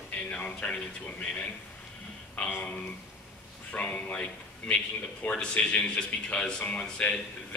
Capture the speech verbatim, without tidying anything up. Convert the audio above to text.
and now I'm turning into a man. Um, from like making the poor decisions just because someone said.